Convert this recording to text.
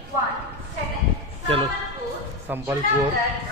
Chalo, Sambalpur.